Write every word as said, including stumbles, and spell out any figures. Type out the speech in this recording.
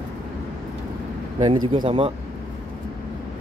Nah, ini juga sama.